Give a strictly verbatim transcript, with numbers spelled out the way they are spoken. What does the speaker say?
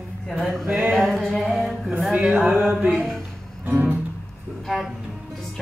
Man could feel the beat. Pat.